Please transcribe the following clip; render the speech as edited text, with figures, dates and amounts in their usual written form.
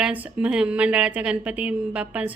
मंडळाच्या गणपती बाप्पांसोबत.